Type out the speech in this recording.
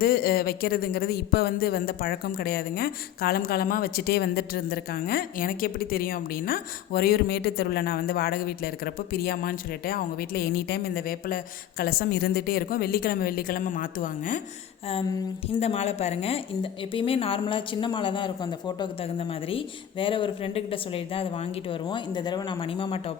வைக்கிறதுங்கிறது இப்போ வந்து வந்த பழக்கம் கிடையாதுங்க. காலம் காலமாக வச்சுட்டே வந்துட்டு இருந்திருக்காங்க. எனக்கு எப்படி தெரியும் அப்படின்னா, உறையூர் மேட்டு தெருவில் நான் வந்து வாடகை வீட்டில் இருக்கிறப்போ பிரியாமான்னு சொல்லிட்டு அவங்க வீட்டில் எனி டைம் இந்த வேப்பிலை கலசம் இருந்துகிட்டே இருக்கும். வெள்ளிக்கிழமை வெள்ளிக்கிழமை மாற்றுவாங்க. இந்த மாலை பாருங்கள். இந்த எப்பயுமே நார்மலாக சின்ன மாலை தான் இருக்கும் அந்த ஃபோட்டோவுக்கு தகுந்த மாதிரி. வேறு ஒரு ஃப்ரெண்டுக்கிட்ட சொல்லிட்டு தான் அதை வாங்கிட்டு வருவோம். இந்த தடவை நான் மணிமாமாட்ட.